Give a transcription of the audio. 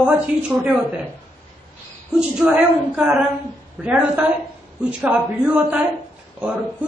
बहुत ही छोटे होते हैं। कुछ जो है उनका रंग रेड होता है, कुछ का ब्लू होता है और कुछ।